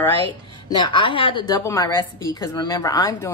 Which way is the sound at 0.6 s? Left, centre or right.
Centre.